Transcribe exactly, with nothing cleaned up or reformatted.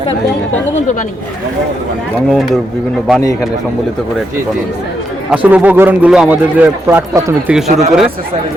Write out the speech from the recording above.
বঙ্গবন্ধুর বাণী। বঙ্গবন্ধুর বিভিন্ন বাণী এখানে সম্বলিত করে একটা কর্নার। আসল উপকরণগুলো আমাদের যে প্রাক প্রাথমিক থেকে শুরু করে।